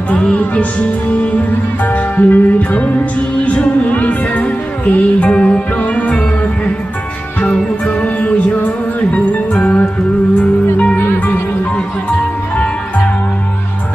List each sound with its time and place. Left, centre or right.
0.1 s music: left
5.8 s music: left
8.0 s music: left